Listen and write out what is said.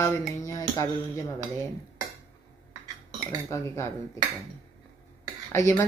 Wenno nia, ikabil mo diay mabalin. Orang kagikabil ti kuan. Ay, man.